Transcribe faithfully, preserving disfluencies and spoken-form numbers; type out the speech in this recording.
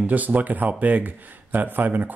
Just look at how big that five and a quarter.